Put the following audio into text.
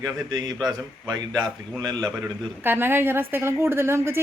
Set ഈ പ്രാവശ്യം വൈകിട്ട് രാത്രിക്ക് മുന്നേ എല്ലാ പരിപാടിയും തീർക്കും. കാരണം കഴിഞ്ഞ പ്രാവശ്യത്തേക്കാളും കൂടുതൽ നമുക്ക്.